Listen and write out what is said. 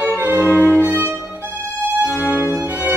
(no speech)